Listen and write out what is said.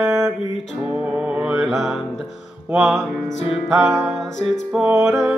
Toyland. Once you pass its border.